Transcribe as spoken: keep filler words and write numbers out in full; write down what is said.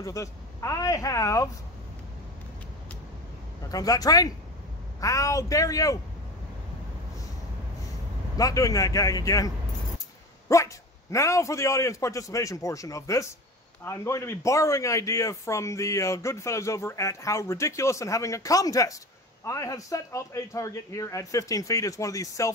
With this. I have... Here comes that train! How dare you! Not doing that gag again. Right, now for the audience participation portion of this. I'm going to be borrowing idea from the uh, good fellows over at How Ridiculous and having a contest. I have set up a target here at fifteen feet. It's one of these self